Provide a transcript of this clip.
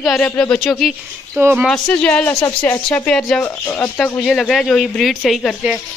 कर रहे हैं अपने बच्चों की। तो मास्टर जो है सबसे अच्छा पेयर जब अब तक मुझे लगा है जो ये ब्रीड सही करते हैं।